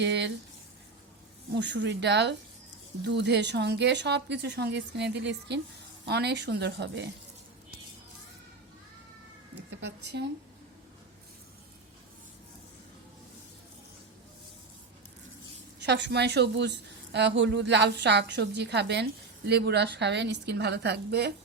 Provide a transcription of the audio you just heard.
তেল, মুসুরির ডাল, দুধের সঙ্গে সব কিছুর সঙ্গে স্কিনে দিলে স্কিন অনেক সুন্দর হবে। দেখতে পাচ্ছেন? সবসময় সবুজ, হলুদ, লাল শাক সবজি খাবেন, লেবু রস খাবেন, স্কিন ভালো থাকবে।